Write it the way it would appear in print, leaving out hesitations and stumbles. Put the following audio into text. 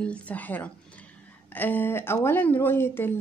الساحرة. أولا رؤية.